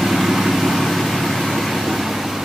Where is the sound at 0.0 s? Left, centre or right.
Centre.